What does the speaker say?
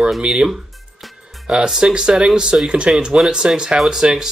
Or on medium. Sync settings, so you can change when it syncs, how it syncs.